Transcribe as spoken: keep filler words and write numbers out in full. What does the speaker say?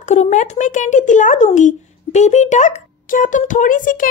करो, मैं तुम्हें कैंडी दिला दूंगी। बेबी डक, क्या तुम थोड़ी सी।